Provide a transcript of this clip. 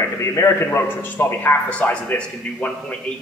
The American roach, which is probably half the size of this, can do 1.8